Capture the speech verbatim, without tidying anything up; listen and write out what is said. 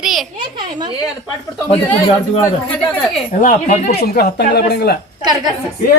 ಎಲ್ಲ ಪಟ್ ಪಟ್ ಸುಮ್ಕ ಹತ್ತಂಗಿಲ್ಲ ಬಿಡಂಗಿಲ್ಲ. ಏ.